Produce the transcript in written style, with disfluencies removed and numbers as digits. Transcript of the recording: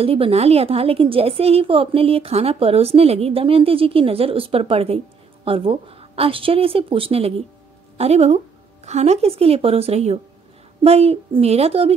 जल्दी बना लिया था, लेकिन जैसे ही वो अपने लिए खाना परोसने लगी, दमयंती जी की नजर उस पर पड़ गई और वो आश्चर्य से पूछने लगी, अरे बहू, खाना किसके लिए परोस रही हो? भाई मेरा तो अभी।